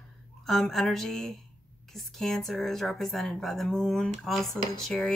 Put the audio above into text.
Energy, because Cancer is represented by the moon, also the Chariot.